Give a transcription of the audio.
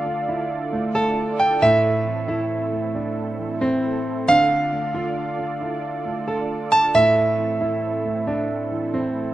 (no speech)